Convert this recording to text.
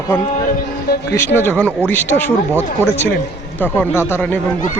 কৃষ্ণ যখন অরিষ্টাসুর বধ করেছিলেন তখন রাধারানী এবং গোপী।